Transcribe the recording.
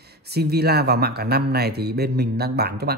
Sim Villa vào mạng cả năm này thì bên mình đang bán cho bạn.